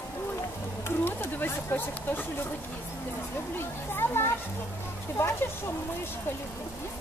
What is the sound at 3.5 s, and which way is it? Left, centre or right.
Speech, left.